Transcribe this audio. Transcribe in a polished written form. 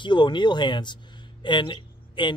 O'Neill hands, and